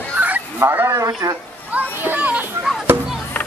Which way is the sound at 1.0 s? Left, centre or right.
Right.